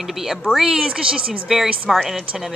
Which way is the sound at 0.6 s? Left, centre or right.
Centre.